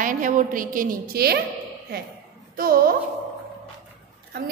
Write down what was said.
है वो ट्री के नीचे है। तो हमने।